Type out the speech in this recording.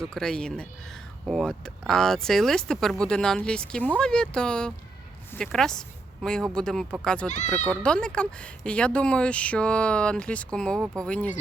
України. От. А цей лист тепер буде на англійській мові, то якраз ми його будемо показувати прикордонникам. І я думаю, що англійську мову повинні.